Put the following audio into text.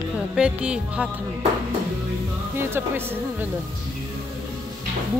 Peti pha tham. Hi chapui sin ve na.